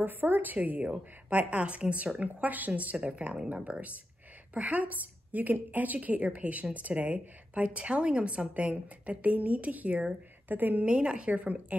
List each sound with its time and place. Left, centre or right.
0.0 s a woman's voice: right
0.6 s a woman's voice: right